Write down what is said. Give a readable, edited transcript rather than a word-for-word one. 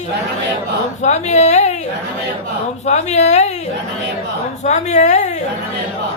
ఓం స్వామియే, ఓం స్వామియే, ఓం స్వామియే.